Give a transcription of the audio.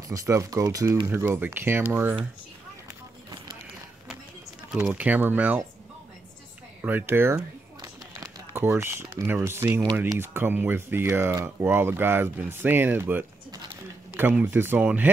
And stuff go to. And here go the camera. Little camera mount right there. Of course, never seen one of these come with the where all the guys been saying it, but come with its own head.